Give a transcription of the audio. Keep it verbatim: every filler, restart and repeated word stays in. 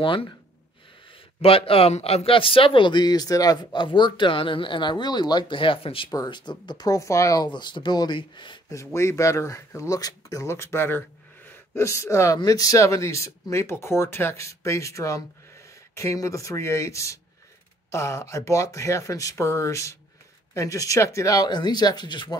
One. But um, I've got several of these that I've, I've worked on, and, and I really like the half-inch spurs. The, the profile, the stability is way better. It looks, it looks better. This uh, mid seventies Maple Cortex bass drum came with the three eighths. Uh, I bought the half-inch spurs and just checked it out, and these actually just went